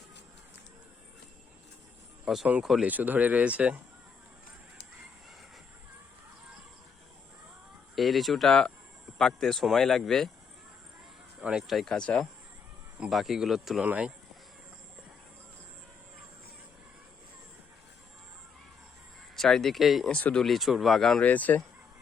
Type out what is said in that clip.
অসংখ্য লিচু ধরে রয়েছে। এই লিচুটা পাকতে সময় লাগবে, অনেকটাই কাঁচা বাকিগুলোর তুলনায়। চারিদিকেই শুধু লিচুর বাগান রয়েছে।